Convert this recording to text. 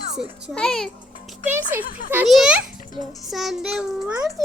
Seçeceğim. Hayır. Piper seç. Piper. Niye? Sende var.